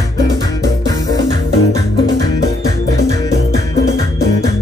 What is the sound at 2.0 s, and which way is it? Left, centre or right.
Music, right.